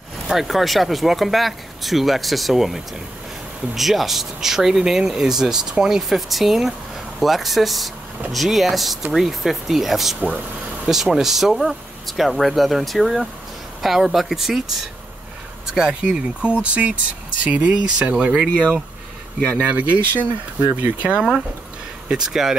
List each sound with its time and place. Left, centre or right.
0.3 s speech: centre
15.6 s speech: centre
19.7 s speech: right
22.0 s speech: centre